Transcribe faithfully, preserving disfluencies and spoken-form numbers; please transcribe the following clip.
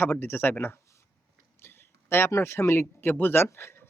খাবার দিতে চাইবে না। তাই আপনার ফ্যামিলিকে বোঝান।